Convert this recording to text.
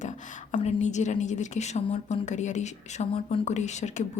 আমরা নিজেরা নিজেদেরকে সমর্পণ করি আর সমর্পণ করে ঈশ্বরকে।